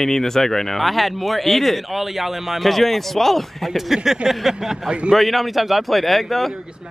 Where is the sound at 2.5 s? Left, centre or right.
Centre.